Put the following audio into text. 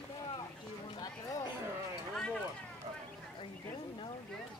Back it up. All right, one more. Are you good? No, good.